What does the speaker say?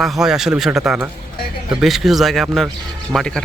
হয় আসলে বিষয়টা তা না। তো বেশ কিছু জায়গায় আপনার মাটি কাটা।